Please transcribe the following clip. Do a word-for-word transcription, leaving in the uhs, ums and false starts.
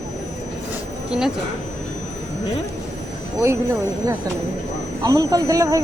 কিনেছো? ওইগুলো ওইগুলো একটা নেবে। অমুল কল দিলে ভাই।